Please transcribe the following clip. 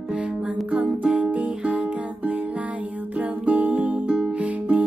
มันคงจะดีหากเวลาอยู่ตรงนี้